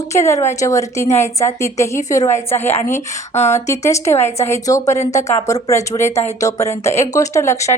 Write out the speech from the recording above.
मुख्य दरवाजावरती न्यायचा, तिथेही फिरवायचा आहे आणि तिथेच ठेवायचा आहे जोपर्यंत कापूर प्रज्वलित आहे तोपर्यंत. एक गोष्ट लक्षात.